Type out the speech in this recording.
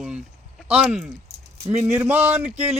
अन मी निर्माण केली.